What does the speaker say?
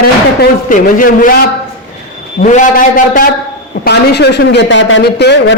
पोहोचते. म्हणजे मुळा काय करतात? पाणी शोषून घेतात आणि ते.